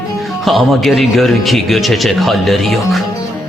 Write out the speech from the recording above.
Ama gelin görün ki göçecek halleri yok.